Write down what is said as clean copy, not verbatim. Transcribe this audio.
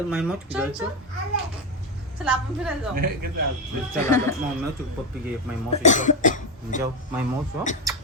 माय मावशी जायचं. चला, आपण फिरायला जाऊ. चला आता, मावशी पप्पी घे, माय मावशी, जाऊ जाऊ माय मावशी.